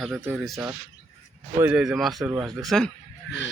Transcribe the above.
হাতে তৈরি স্যার। ওই যে মাছের বাস দেখছেন?